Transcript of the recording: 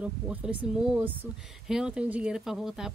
Aeroporto. Falei assim, moço, eu não tenho dinheiro para voltar.